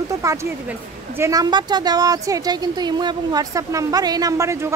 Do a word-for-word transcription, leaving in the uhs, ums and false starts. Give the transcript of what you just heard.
দ্রুত পাঠিয়ে দিবেন। যে নাম্বারটা দেওয়া আছে এটাই কিন্তু ইমো এবং হোয়াটসঅ্যাপ নাম্বার, এই নাম্বারে যোগাযোগ।